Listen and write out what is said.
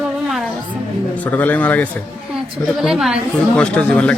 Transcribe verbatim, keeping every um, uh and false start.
বাবা মারা গেছে। ছোটবেলায় মারা গেছে? হ্যাঁ, ছোটবেলায় মারা গেছে। খুবই কষ্টের জীবন।